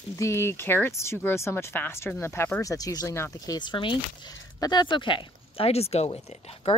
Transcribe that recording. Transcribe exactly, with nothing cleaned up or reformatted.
the carrots to grow so much faster than the peppers. That's usually not the case for me, but that's okay. I just go with it.